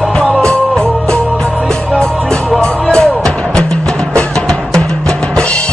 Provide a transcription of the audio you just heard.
Follow, for that's enough to argue.